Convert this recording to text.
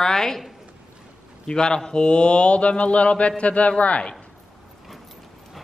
Right? You got to hold them a little bit to the right.